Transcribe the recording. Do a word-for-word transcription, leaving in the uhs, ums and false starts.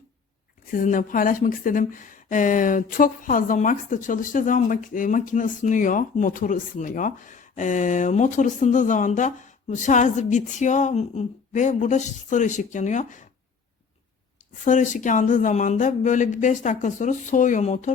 Sizinle paylaşmak istedim. Ee, çok fazla max'ta çalıştığı zaman mak- makine ısınıyor, motoru ısınıyor. Ee, motor ısındığı zaman da şarjı bitiyor ve burada sarı ışık yanıyor. Sarı ışık yandığı zaman da böyle bir beş dakika sonra soğuyor motor.